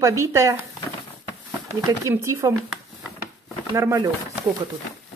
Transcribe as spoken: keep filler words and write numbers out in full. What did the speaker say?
Побитая никаким тифом. Нормалек. Сколько тут?